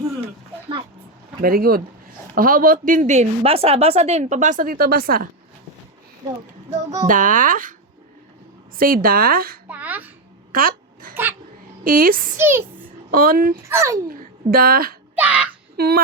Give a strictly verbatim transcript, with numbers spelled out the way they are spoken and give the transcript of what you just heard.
Mat. Very good. Oh, how about Dindin? Basa, basa din. Pabasa dito, basa. Go. Go, go. Da. Say da. Da. Cat. Cat. Is. Is. On. On. The.